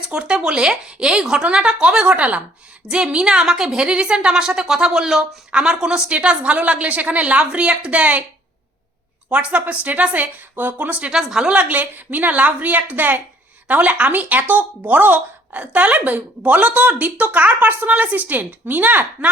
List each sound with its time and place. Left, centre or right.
0.1 s speech: centre
3.4 s speech: centre
3.8 s speech: right
6.1 s speech: right
9.3 s speech: right
10.5 s speech: right
11.1 s speech: centre
11.5 s speech: right